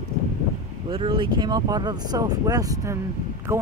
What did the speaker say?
Literally came up out of the southwest and going.